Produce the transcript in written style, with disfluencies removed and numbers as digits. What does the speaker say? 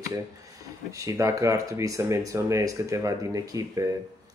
Și dacă ar trebui să menționez câteva din echipe,